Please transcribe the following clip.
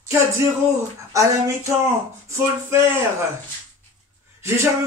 4-0 à la mi-temps, faut le faire. J'ai jamais